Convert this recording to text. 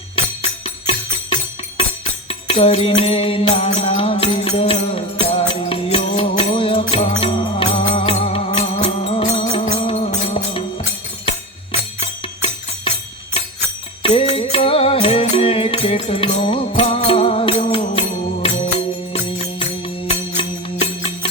કરીને નાનાવિધ કાર્યો અપાર. એ કહે ને કેટલો ફાયો રે.